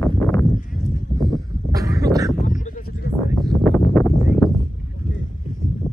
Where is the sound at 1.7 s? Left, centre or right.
Centre.